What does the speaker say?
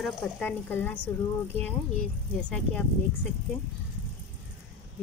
पत्ता निकलना शुरू हो गया है, ये जैसा कि आप देख सकते हैं।